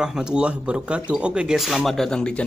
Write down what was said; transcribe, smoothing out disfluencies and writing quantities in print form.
Warahmatullahi wabarakatuh. Oke guys, selamat datang di channel.